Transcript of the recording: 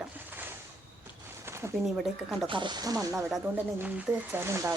അപ്പം ഇനി ഇവിടെയൊക്കെ കണ്ടോ കറുത്ത മണ്ണ് അവിടെ. അതുകൊണ്ട് തന്നെ എന്ത് വെച്ചാലും ഉണ്ടാവില്ല.